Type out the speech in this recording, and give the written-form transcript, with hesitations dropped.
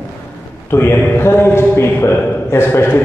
To encourage people, especially.